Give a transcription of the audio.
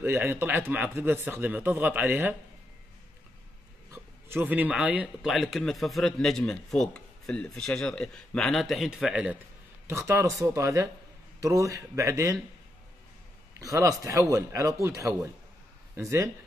يعني طلعت معك تقدر تستخدمها، تضغط عليها. شوفني معاي، طلع لك كلمة favorite نجمه فوق في الشاشة، معناته الحين تفعلت. تختار الصوت هذا، تروح بعدين خلاص تحول على طول تحول. زين.